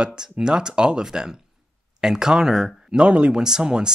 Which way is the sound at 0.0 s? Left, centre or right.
Centre.